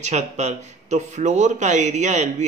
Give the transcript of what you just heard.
छत पर। तो फ्लोर का एरिया LV।